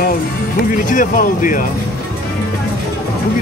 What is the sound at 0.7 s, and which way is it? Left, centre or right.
Speech, left.